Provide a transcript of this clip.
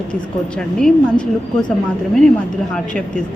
తీసుకోవచ్చండి. మంచి లుక్ కోసం మాత్రమే నేను మధ్యలో హార్ట్ షేప్ తీసుకున్నాను.